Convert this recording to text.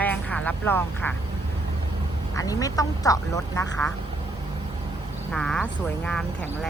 รงค่ะ รับรองค่ะ อันนี้ไม่ต้องเจาะรถนะคะ หนาสวยงามแข็งแรง